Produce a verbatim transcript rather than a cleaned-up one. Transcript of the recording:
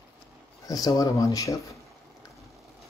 هسه ورا ما نشف.